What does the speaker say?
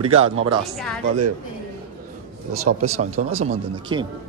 Obrigado, um abraço. Obrigada. Valeu. Olha só, pessoal, então nós vamos andando aqui.